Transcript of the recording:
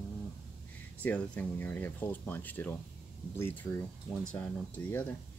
It's the other thing, when you already have holes punched, it'll bleed through one side onto the other.